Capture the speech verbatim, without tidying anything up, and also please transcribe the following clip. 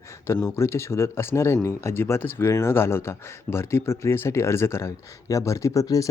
तर नोकरीच्या शोधात असणाऱ्यांनी अजिबातच वेळ न घालवता भरती प्रक्रियेसाठी अर्ज करावेत. या भरती प्रक्रियेसाठी.